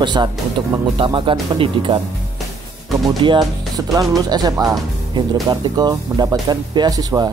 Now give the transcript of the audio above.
Pesan untuk mengutamakan pendidikan. Kemudian setelah lulus SMA, Hendro Kartiko mendapatkan beasiswa